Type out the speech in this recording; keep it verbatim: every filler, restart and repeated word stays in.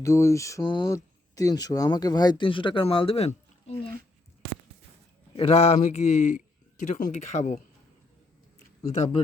দুইশো তিনশো। আমাকে ভাই তিনশো টাকার মাল দেবেন? এটা আমি কি কীরকম কি খাবো? যদি আপনি।